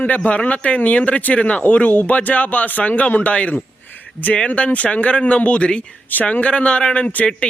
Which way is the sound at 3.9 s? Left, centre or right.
Left.